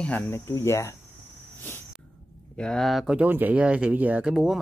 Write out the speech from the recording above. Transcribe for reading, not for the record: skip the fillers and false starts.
Hành này chú già. Dạ cô chú anh chị ơi, thì bây giờ cái búa.